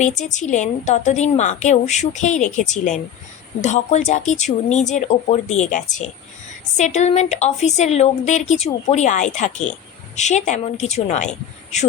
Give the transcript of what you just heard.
বেঁচে ছিলেন ততদিন মাকেও সুখেই রেখেছিলেন। ধকল যা কিছু নিজের ওপর দিয়ে গেছে। সেটেলমেন্ট অফিসের লোকদের কিছু উপরি আয় থাকে, সে তেমন কিছু নয়।